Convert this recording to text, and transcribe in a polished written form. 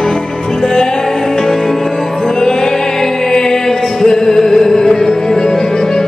Plaine verte.